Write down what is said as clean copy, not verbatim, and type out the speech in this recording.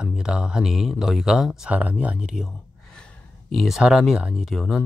하니 너희가 사람이 아니리요. 이 사람이 아니리요는